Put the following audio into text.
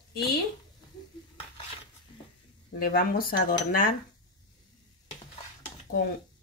Y le vamos a adornar con